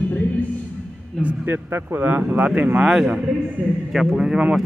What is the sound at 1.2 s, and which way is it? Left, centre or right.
A man's voice, right.